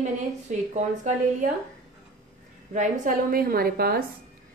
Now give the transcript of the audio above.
मैंने sweet corns का ले लिया। ड्राई मसालों में हमारे पास।